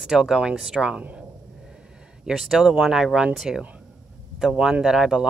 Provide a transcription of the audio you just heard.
Still going strong. You're still the one I run to, the one that I belong.